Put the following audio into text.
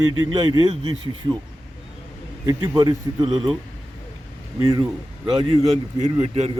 మీటింగ్లో I raise this issue. ఎట్టి పరిస్థితులలో మీరు రాజీవ్ గాంధీ పేరు పెట్టారు.